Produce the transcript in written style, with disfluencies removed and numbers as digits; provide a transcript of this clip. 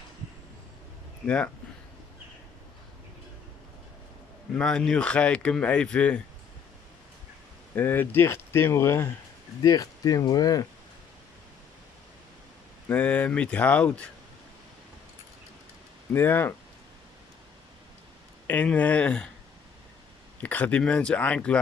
Ja. Maar nu ga ik hem even dicht timmeren. Dicht timmeren. Met hout. Ja. En ik ga die mensen aanklagen.